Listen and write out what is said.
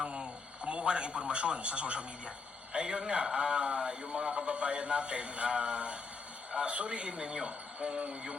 Kumuha ng impormasyon sa social media? Ayun nga, yung mga kababayan natin, suriin ninyo kung yung